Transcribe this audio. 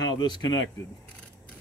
How this connected.